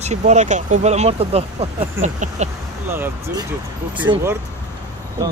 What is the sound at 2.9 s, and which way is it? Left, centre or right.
Speech, centre.